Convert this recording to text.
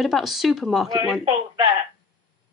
What about supermarket Well, whose ones? fault's that?